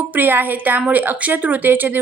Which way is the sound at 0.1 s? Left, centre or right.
Right.